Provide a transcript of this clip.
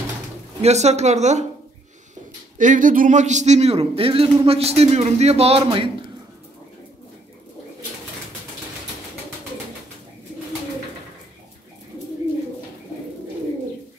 Yasaklarda evde durmak istemiyorum, evde durmak istemiyorum diye bağırmayın.